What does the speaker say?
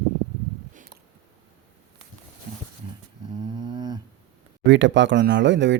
வீட்டை பார்க்கணுன்னாலும் இந்த வீட்டை.